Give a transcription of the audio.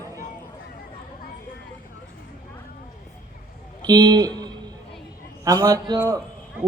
कि আমার जो।